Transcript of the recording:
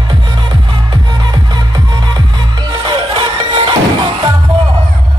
Tapos.